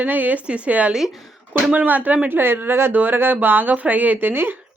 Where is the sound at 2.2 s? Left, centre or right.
Right.